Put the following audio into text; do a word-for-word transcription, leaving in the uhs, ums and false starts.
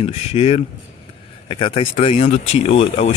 O cheiro. É que ela tá estranhando o, o, o